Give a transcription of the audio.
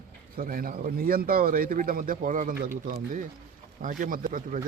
Sir, ఆయన నియంత రైతు బిడ్డ మధ్య పోరాటం జరుగుతోంది. నాకే మధ్య ప్రతి ప్రజ.